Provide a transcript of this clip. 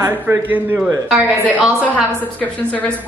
I freaking knew it. All right guys, they also have a subscription service.